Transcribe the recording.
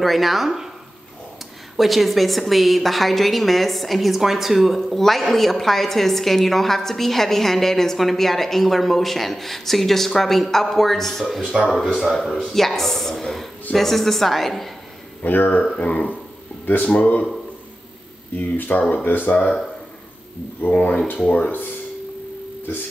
Right now, which is basically the hydrating mist, and he's going to lightly apply it to his skin. You don't have to be heavy-handed, and it's going to be at an angular motion. So you're just scrubbing upwards. You start with this side first. Yes. So this is the side. When you're in this mode, you start with this side, going towards the